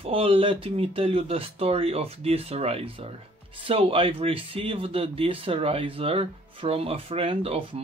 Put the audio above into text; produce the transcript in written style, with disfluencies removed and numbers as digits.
All, let me tell you the story of this riser. So I've received this riser from a friend of